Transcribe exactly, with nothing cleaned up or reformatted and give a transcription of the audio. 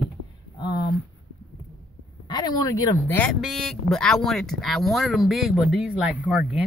Um, I didn't want to get them that big, but I wanted to, I wanted them big, but these like gargantuan.